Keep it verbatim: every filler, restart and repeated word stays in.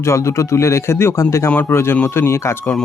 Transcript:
জল দুটো তুলে রেখে দিই, ওখান থেকে আমার প্রয়োজন মতো নিয়ে কাজকর্ম।